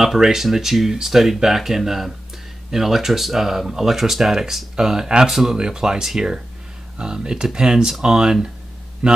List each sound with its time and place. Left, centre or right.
0.0 s speech: centre
5.3 s a man's voice: centre